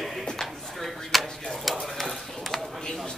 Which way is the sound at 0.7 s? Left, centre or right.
Centre.